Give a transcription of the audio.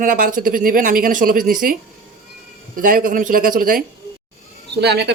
আপনারা 12-14 পিস নেবেন, আমি এখানে 16 পিস নিছি। যাই হোক, এখন আমি চুলার কাছে চলে যাই। চুলায় আমি একটা